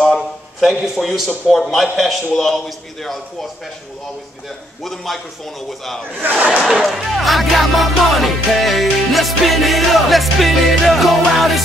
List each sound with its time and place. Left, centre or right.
0.6 s music: centre
4.8 s music: centre
6.2 s speech: right
6.7 s music: centre